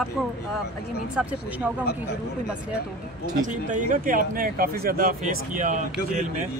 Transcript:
आपको अली अमीन साहब से पूछना होगा, उनकी ज़रूर कोई मसलहत होगी। अच्छा, ये बताइएगा कि आपने काफ़ी ज़्यादा फेस किया जेल में।